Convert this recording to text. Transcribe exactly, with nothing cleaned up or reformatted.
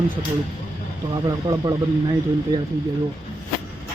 છે થોડુંક. તો આપણે પળ પળ બધું નાહી ધોઈને તૈયાર થઈ ગયા. જો.